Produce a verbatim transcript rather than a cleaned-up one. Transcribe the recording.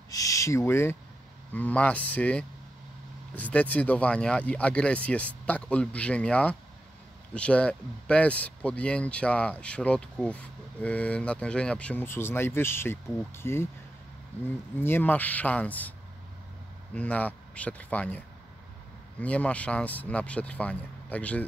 Siły, masy, zdecydowania i agresji jest tak olbrzymia, że bez podjęcia środków natężenia przymusu z najwyższej półki nie ma szans na przetrwanie. Nie ma szans na przetrwanie. Także